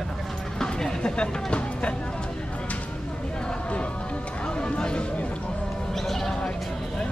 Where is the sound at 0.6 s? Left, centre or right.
Centre.